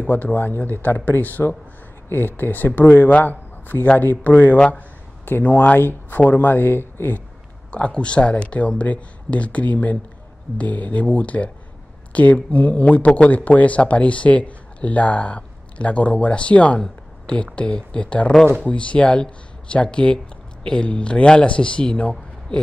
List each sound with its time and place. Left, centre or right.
0.0 s a man's voice: left
6.5 s speech: left
7.7 s speech: left
16.8 s a sound: centre
17.6 s speech: left